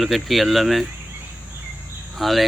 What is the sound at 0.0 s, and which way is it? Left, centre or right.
Speech, centre.